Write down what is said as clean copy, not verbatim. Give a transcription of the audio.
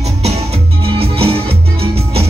(no speech)